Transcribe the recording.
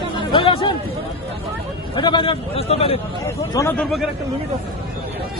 এই আসেন, এটা বাইরে, রাস্তার বাইরে। জনদুর্ভোগের একটা লিমিট আছে।